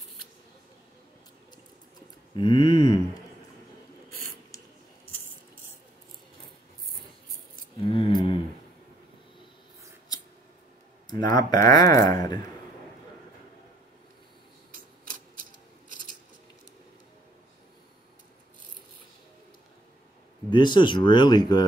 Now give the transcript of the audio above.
Not bad. This is really good.